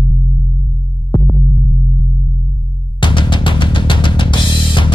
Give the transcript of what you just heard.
(no speech)